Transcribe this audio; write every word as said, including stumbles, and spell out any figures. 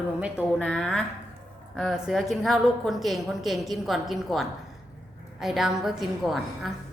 หนูไม่โตนะ เออเสือกินข้าวลูกคนเก่งคนเก่งกินก่อนกินก่อน ไอ้ดำก็กินก่อนอ่ะ